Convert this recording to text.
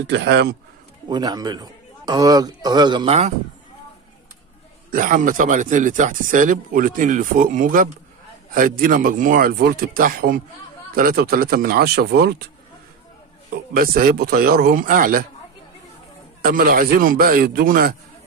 لحام ونعمله. اهو يا جماعة، لحمنا طبعا الاثنين اللي تحت سالب والاثنين اللي فوق موجب، هيدينا مجموع الفولت بتاعهم 3.3 فولت، بس هيبقوا تيارهم أعلى. اما لو عايزينهم بقى يدونا.